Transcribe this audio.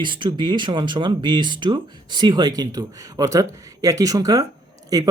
Is to B সমান সমান B is to C হয় কিন্তু, অর্থাৎ একই সংখ্যা এই।